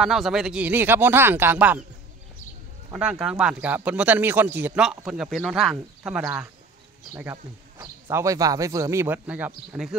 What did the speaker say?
บ้านเฮาสมัยตะกี้นี่ครับ หนทางกลางบ้าน หนทางกลางบ้านก็เพิ่นบ่ทันมีคอนกรีตเนาะ เพิ่นก็เป็นหนทางธรรมดานะครับ นี่ เสาไฟฟ้าไฟเฟอมีเบิดนะครับ อันนี้คือ